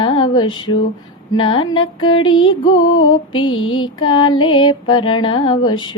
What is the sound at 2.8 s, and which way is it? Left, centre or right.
Music, left.